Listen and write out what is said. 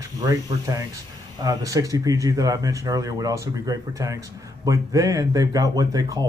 Great for tanks. The 60PG that I mentioned earlier would also be great for tanks. But then they've got what they call